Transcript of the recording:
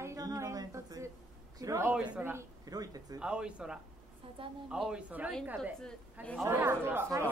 色の煙突、黒い空、黒い鉄、青い空、さざ波、青い空、黒い壁、青い空。